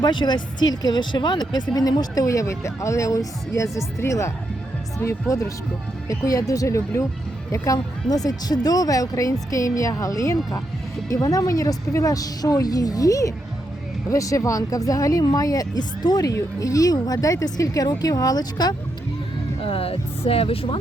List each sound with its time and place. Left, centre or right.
0.0 s speech: left
1.5 s speech: left